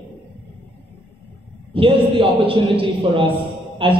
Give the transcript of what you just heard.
Here's the opportunity for us as